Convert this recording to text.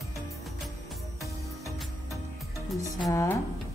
Isa.